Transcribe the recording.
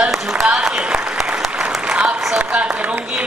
झुका के आप सबका करूंगी।